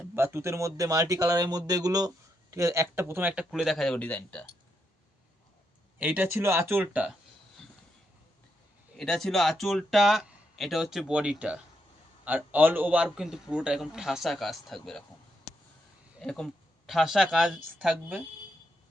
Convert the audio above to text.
বা তুতের মধ্যে মাল্টি কালারের মধ্যে এগুলো, ঠিক আছে। একটা প্রথমে একটা খুলে দেখা যাবে ডিজাইনটা। এইটা ছিল আঁচলটা, এটা ছিল আঁচলটা, এটা হচ্ছে বডিটা। আর অল ওভার কিন্তু পুরোটা এরকম ঠাসা কাজ থাকবে, এরকম এরকম ঠাসা কাজ থাকবে।